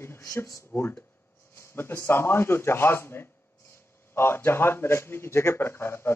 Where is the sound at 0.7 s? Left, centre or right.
Left.